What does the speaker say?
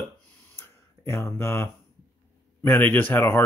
And man, they just had a hard